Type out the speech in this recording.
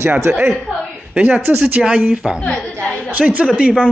下，等一下，这是加衣房，对，这是加衣房。所以这个地方。